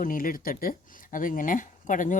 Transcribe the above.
തുണിയിലെടുത്തിട്ട് അതിങ്ങനെ കുടഞ്ഞു.